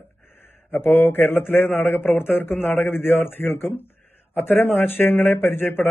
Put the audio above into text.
അപ്പോൾ കേരളത്തിലെ നാടക പ്രവർത്തകർക്കും നാടക വിദ്യാർത്ഥികൾക്കും അത്തരം ആശയങ്ങളെ പരിചയപ്പെടാൻ.